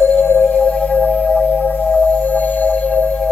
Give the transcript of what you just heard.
(no speech)